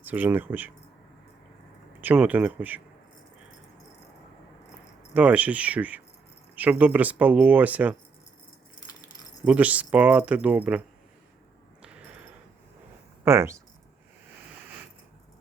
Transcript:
Це вже не хоче. Чому ти не хочеш? Давай ще чуть-чуть. Щоб добре спалося. Будеш спати добре. Перс.